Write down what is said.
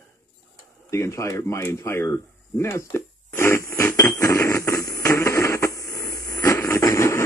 My entire nest.